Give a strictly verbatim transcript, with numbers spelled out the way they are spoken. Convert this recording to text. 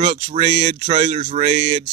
Truck's red, trailer's red.